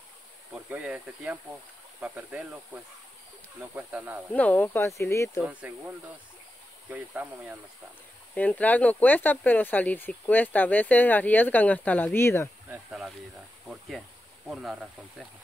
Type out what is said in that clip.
Porque hoy en este tiempo, para perderlo, pues no cuesta nada. No, facilito. Son segundos que hoy estamos, mañana no estamos. Entrar no cuesta, pero salir sí cuesta. A veces arriesgan hasta la vida. Hasta la vida. ¿Por qué? Por no agarrar consejos.